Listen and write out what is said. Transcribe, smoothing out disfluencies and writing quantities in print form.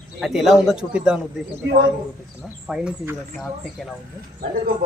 అయితే ఎలా ఉందో చూపిద్దామని ఉద్దేశంతో ఆగి చూపిస్తున్నా. పైనుంచి చూడండి ఆర్కిటెక్ట్ ఎలా ఉంది.